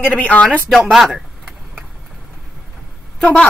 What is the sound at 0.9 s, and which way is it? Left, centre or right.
Speech, centre.